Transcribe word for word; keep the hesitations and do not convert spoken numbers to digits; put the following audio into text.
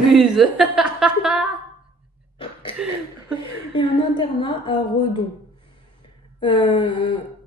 Abuse. Et un internat à Redon. Euh,